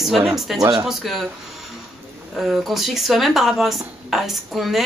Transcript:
Soi-même, c'est-à-dire, je pense que qu'on se fixe soi-même par rapport à ce qu'on est.